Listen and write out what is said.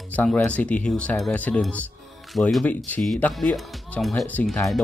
Sun Grand City Hillside Residence với cái vị trí đắc địa trong hệ sinh thái.